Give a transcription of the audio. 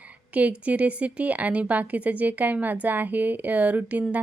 केकची रेसिपी आणि बाकीचं जे काय माझं आहे रुटीन.